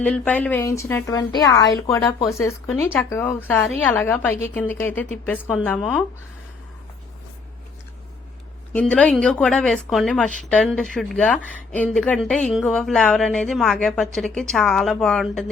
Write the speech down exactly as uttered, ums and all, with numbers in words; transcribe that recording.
వెల్లుల్లిపాయలు వేయించినటువంటి ఆయిల్ కూడా పోసేసుకుని చక్కగా ఒకసారి అలాగా పైకి కిందకి అయితే తిప్పేసుకుందాము. ఇందులో ఇంగువ కూడా వేసుకోండి మస్ట్ అండ్ షుడ్గా, ఎందుకంటే ఇంగువ ఫ్లేవర్ అనేది మాగాయ పచ్చడికి చాలా బాగుంటుంది.